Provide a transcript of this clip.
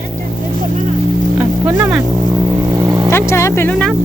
Phun no mas. Kab ntshai pem lub nab.